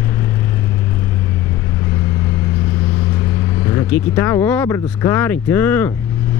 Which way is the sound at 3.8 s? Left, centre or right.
Centre.